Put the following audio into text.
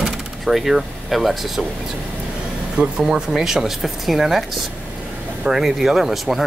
It's right here at Lexus of Wilmington. If you're looking for more information on this 15NX or any of the other almost